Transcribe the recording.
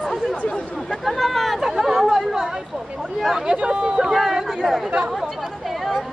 잠깐만, 잠깐만, 일로 와, 일로 와. 언니야, 언니야, 여기 찍어주세요.